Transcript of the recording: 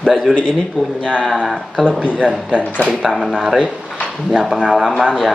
Mbak Yuli ini punya kelebihan dan cerita menarik, punya pengalaman.